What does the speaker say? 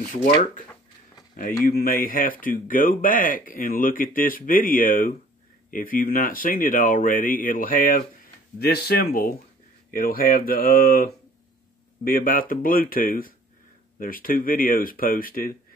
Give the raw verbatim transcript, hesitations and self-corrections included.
Work. Now you may have to go back and look at this video if you've not seen it already. It'll have this symbol. It'll have the uh, be about the Bluetooth. There's two videos posted.